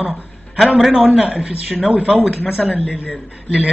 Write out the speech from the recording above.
هل عمرنا قلنا الشناوي فوت مثلا للهلال؟